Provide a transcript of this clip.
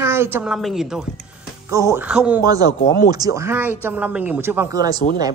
250.000 thôi. Cơ hội không bao giờ có 1.250.000 một chiếc văng cơ lai số như này.